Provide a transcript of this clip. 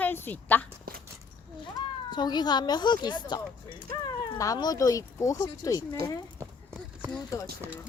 할 수 있다. 저기 가면 흙 있어. 나무도 있고 흙도 있고. 지우도.